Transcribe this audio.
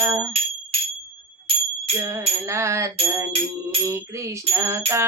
Janardani Krishna.